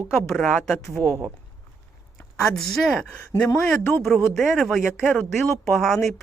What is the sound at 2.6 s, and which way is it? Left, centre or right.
Speech, centre.